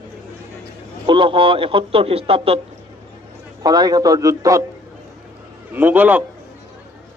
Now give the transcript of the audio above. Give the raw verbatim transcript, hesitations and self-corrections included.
ষোল্লশ এসত্তৰ খ্ৰীষ্টাব্দত শৰাইঘাটৰ যুদ্ধত মোগলক।